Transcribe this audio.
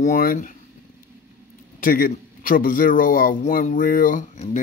One ticket 000 off one reel, and